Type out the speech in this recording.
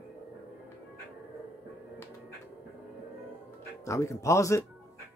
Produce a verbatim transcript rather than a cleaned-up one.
Now we can pause it.